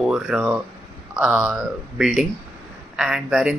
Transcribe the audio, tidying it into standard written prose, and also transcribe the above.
Building, and wherein